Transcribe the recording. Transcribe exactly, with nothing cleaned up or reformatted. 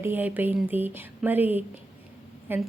Ready అయిపోయింది. మరి.